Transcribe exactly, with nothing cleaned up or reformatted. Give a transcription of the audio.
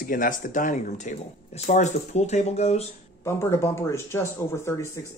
Again, that's the dining room table. As far as the pool table goes, bumper to bumper is just over thirty-six.